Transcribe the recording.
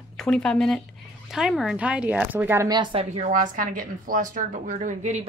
25-minute timer and tidy up. So we got a mess over here while I was kind of getting flustered, but we were doing goodie